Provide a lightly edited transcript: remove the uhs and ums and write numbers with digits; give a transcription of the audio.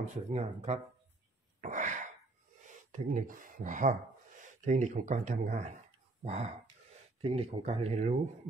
สวยงามครับ ว้าว เทคนิคว้าวเทคนิคของการทำงานว้าวเทคนิคของการเรียนรู้